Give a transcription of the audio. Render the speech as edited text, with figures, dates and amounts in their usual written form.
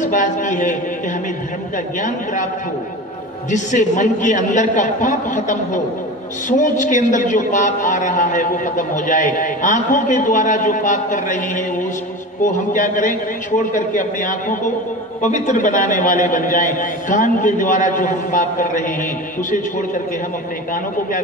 बात की है कि हमें धर्म का ज्ञान प्राप्त हो, जिससे मन के अंदर का पाप खत्म हो, सोच के अंदर जो पाप आ रहा है वो खत्म हो जाए, आंखों के द्वारा जो पाप कर रहे हैं वो उसको हम क्या करें, छोड़ करके अपनी आंखों को पवित्र बनाने वाले बन जाएं। कान के द्वारा जो हम पाप कर रहे हैं उसे छोड़ करके हम अपने कानों को क्या।